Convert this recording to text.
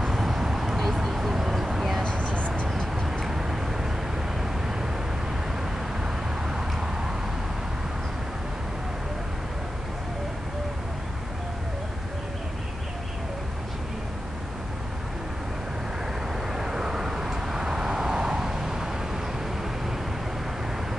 Nice easy move. Yeah, she's just.